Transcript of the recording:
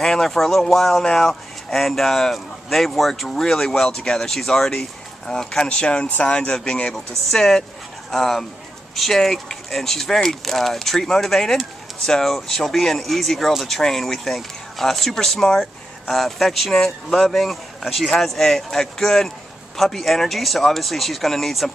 Handler for a little while now, and they've worked really well together. She's already kind of shown signs of being able to sit, shake, and she's very treat motivated, so she'll be an easy girl to train, we think. Super smart, affectionate, loving. She has a good puppy energy, so obviously she's going to need some